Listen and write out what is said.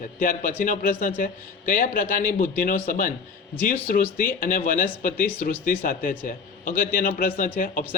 ત્યાર પછીનો પ્રશ્ન છે, કયા પ્રકારની બુદ્ધિનો સંબંધ જીવસૃષ્ટિ અને વનસ્પતિ સૃષ્ટિ સાથે છે? અગત્યનો પ્રશ્ન છે. ઓપ્શન.